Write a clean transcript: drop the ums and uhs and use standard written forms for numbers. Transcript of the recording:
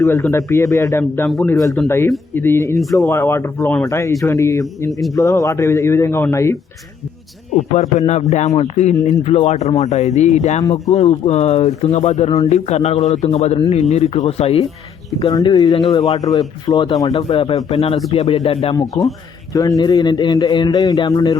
వెళ్తుంటాయి. PABR డ్యామ్కు నీరు వెళ్తుంటాయి. ఇది inflow water flow అనమాట. ఇది చూడండి, ఇన్ఫ్లో వాటర్ ఈ విధంగా ఉన్నాయి. ఉప్పర్ పెన్నా డ్యామ్ inflow water అనమాట ఇది. ఈ డ్యామ్కు తుంగభద్ర నుండి, కర్ణాటకలో తుంగభద్ర నుండి నీరు ఇక్కడికి వస్తాయి. ఇక్కడ నుండి ఈ విధంగా వాటర్ ఫ్లో అవుతాయన్నమాట పెన్నా నదికి, పిఏబిఆర్ డ్యామ్కు. చూడండి, నీరు ఏంటంటే ఈ డ్యామ్లో నీరు.